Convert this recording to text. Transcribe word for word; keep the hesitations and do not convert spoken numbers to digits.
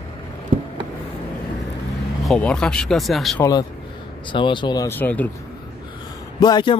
Xo'p, orqa обшивка si yaxshi holat. Savachoqlari chiroyli turibdi. Bu aka.